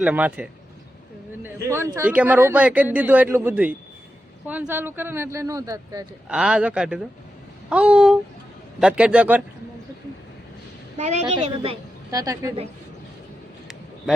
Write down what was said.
એટલે માથે. ફોન એ કે મારા પપ્પાએ કહી દીધું એટલું બધું. ફોન ચાલુ કરે ને એટલે નો દાંત કાઢે. હા, જો કાઢે તો આવું દાંત કાઢ દો કર. બાય બાય કહી દે, બાય. ટાટા કહી દે.